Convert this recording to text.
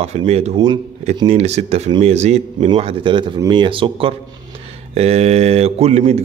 4% دهون، 2 ل 6% زيت، من 1 ل 3% سكر. كل 100.